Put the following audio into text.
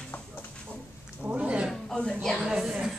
Older. Older, yeah.